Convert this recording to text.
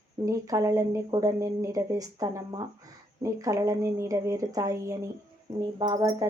నీ కలలన్నీ కూడా నేను నెరవేరుస్తానమ్మా. నీ కలలన్నీ నెరవేరుతాయి అని నీ బాబా.